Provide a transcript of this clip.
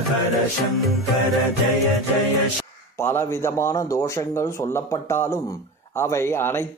ஹர சங்கர ஜெய ஜெய. பலவிதமான தோஷங்கள் சொல்லப்பட்டாலும் அவை அனைத்தும்.